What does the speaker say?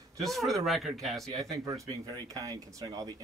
Just for the record, Cassie, I think Bert's being very kind considering all the